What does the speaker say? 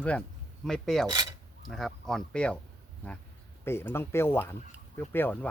เพื่อนไม่เปรี้ยว นะครับ อ่อนเปรี้ยวนะปีมันต้องเปรี้ยวหวานเปรี้ยวๆหวาน